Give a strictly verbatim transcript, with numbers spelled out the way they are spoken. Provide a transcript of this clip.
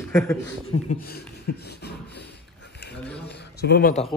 Sobrang mata ko.